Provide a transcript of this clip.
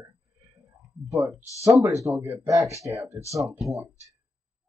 But somebody's going to get backstabbed at some point.